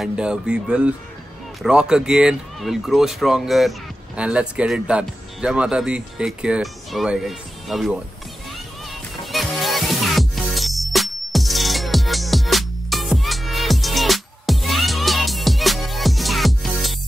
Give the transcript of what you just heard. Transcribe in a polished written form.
And we will rock again, we'll grow stronger, and let's get it done. Jai Mata Di, take care, bye bye guys, love you all.